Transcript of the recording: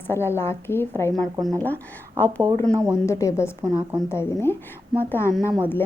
ಮಸಾಲೆ ಎಲ್ಲ ಹಾಕಿ ಫ್ರೈ ಮಾಡ್ಕೊಂಡನಲ್ಲ, ಆ ಪೌಡ್ರನ್ನ 1 ಟೇಬಲ್ ಸ್ಪೂನ್ ಹಾಕ್ಕೊತಾ ಇದ್ದೀನಿ. ಮತ್ತು ಅನ್ನ ಮೊದಲೇ.